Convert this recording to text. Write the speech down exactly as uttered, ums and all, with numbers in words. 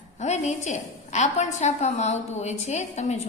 હવે નીચે આ પણ છાપામાં આવતું હોય છે, તમે.